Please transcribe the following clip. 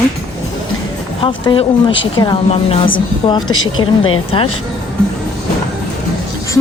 Haftaya un ve şeker almam lazım. Bu hafta şekerim de yeter.